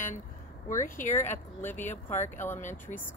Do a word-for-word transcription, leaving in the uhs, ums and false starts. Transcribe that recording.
And we're here at the Livia Park Elementary School.